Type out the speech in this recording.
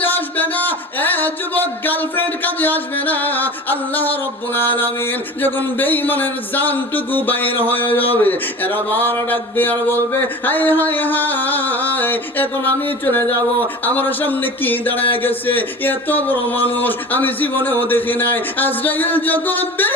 আসবে না, এ যুবক, গার্লফ্রেন্ড কাজে আসবে না। আল্লাহ রব্বুল আলামিন যখন বেঈমানের জানটুকু বাইর হয়ে যাবে, এরা আবার ডাকবে আর বলবে, high high high, এখন আমি চলে যাব, আমার সামনে কি দাঁড়ায় গেছে, এত বড় মানুষ আমি জীবনেও দেখি নাই। আজরাইল যখন।